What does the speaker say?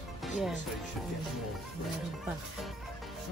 Yeah. So you should get more. Meron pa.